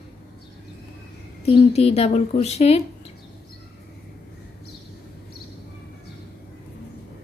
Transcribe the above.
3টি double crochet.